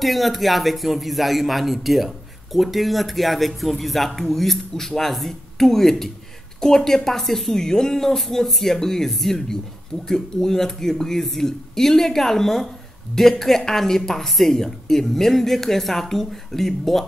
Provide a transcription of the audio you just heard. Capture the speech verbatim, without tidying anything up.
Te rantre avèk yon viza imanitè, kote rantre avèk yon viza touris ou chwazi tou rete. Kote pase sou yon nan fwontyè Brezil yo pou ke ou rantre Brezil ilegalman, dekrè ane pase yan. E menm dekrè sa tou, li bo.